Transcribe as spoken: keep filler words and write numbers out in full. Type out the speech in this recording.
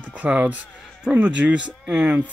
The clouds from the juice and